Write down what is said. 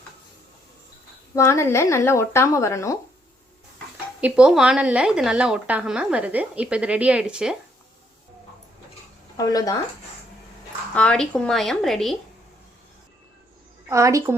வாணலில் நல்லா ஒட்டாமல் வரணும். இப்போது வாணலில் இது நல்லா ஒட்டாகாமல் வருது. இப்போ இது ரெடி ஆயிடுச்சு. அவ்வளோதான், ஆடி கும்மாயம் ரெடி. ஆடி.